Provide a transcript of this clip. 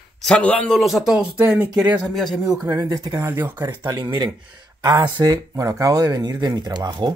Saludándolos a todos ustedes, mis queridas amigas y amigos que me ven de este canal de Oscar Stalin. Miren, acabo de venir de mi trabajo.